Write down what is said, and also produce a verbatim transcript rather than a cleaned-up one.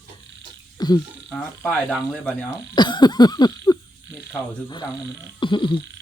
อ่าป้ายดังเลยบัดนี้เอา เม็ดเข่าถึงก็ดังเลยมัน